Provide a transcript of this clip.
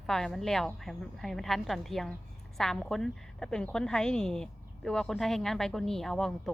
ฟ้าวให้มันแล้ว ให้มันทันตอนเที่ยง สามคน ถ้าเป็นคนไทยนี่ เรียกว่าคนไทยเฮ็ดงานไวกว่านี้ เอาเว้าตรงๆ